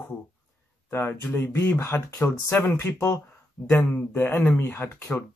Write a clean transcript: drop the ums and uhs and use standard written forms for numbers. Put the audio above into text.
That Julaybib had killed 7 people, then the enemy had killed